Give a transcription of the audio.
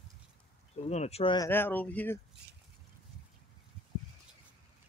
So we're gonna try it out over here.